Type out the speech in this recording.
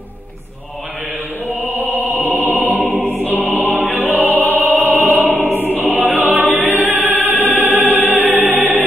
Замело, замело в стороне.